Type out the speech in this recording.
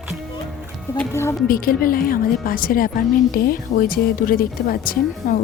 এবার কি হবে? বিকেলবেলায় আমাদের পাশের অ্যাপার্টমেন্টে ওই যে দূরে দেখতে পাচ্ছেন,